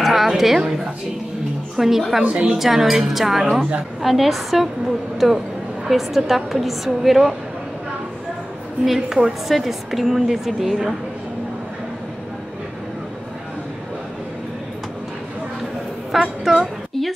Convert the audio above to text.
Patate con il parmigiano reggiano. Adesso butto questo tappo di sughero nel pozzo ed esprimo un desiderio. Fatto! Io